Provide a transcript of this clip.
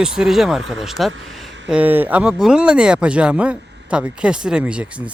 Göstereceğim arkadaşlar. Ama bununla ne yapacağımı tabii kestiremeyeceksiniz.